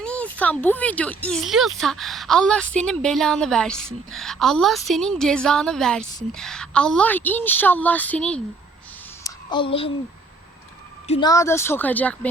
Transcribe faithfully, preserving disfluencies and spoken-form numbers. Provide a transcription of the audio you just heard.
İnsan bu video izliyorsa Allah senin belanı versin. Allah senin cezanı versin. Allah inşallah seni, Allah'ım, günaha da sokacak beni.